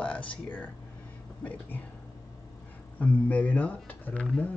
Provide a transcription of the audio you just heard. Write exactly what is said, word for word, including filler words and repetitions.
Glass here. Maybe. Maybe not. I don't know.